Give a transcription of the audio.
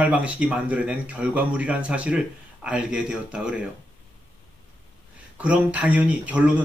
방식이 만들어낸 결과물이란 사실을 알게 되었다 그래요. 그럼 당연히 결론은